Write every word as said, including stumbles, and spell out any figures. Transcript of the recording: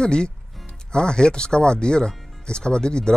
Ali a retroescavadeira, a escavadeira hidráulica.